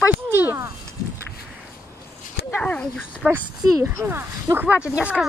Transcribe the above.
Спасти. Пытаюсь спасти. Ну хватит, я сказал.